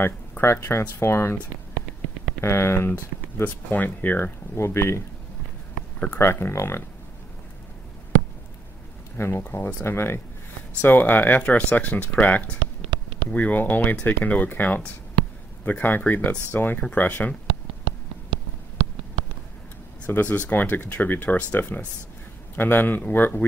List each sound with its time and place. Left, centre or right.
0.0 s speech: left
2.4 s speech: left
3.4 s speech: left
4.6 s speech: left
5.8 s a sound: centre
6.1 s speech: left
9.1 s speech: left
20.1 s speech: left